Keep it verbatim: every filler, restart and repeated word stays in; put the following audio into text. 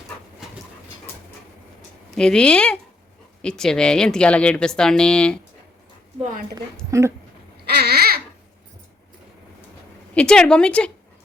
ఇది ఇచ్చేవే, ఎందుకు అలాగ ఏడిపిస్తావాడిని? బాగుంటది. ఉండు. ఇచ్చాడు బొమ్మ ఇచ్చే.